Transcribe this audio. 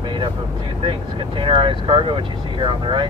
Made up of two things: containerized cargo, which you see here on the right,